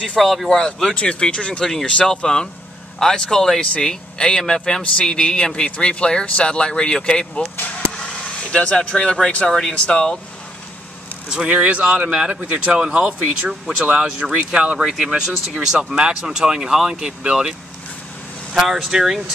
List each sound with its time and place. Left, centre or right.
0.2 s speech: centre
0.9 s speech: left
7.5 s vehicle: left
8.4 s speech: left
11.4 s a man's voice: right
12.4 s a man's voice: right
12.8 s a man's voice: centre